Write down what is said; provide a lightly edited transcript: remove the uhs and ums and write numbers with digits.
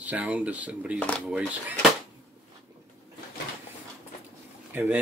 Sound of somebody's voice. And then.